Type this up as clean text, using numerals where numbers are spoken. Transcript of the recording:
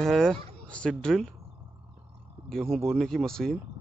है seed drill, गेहूं बोने की मशीन।